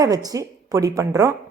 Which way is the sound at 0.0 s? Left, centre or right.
Centre.